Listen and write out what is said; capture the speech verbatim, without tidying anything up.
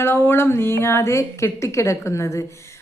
ളോളം നീങ്ങാതെ കെട്ടിക്കിടക്കുന്നത്.